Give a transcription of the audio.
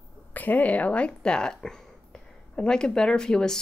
Okay, I like that. I'd like it better if he was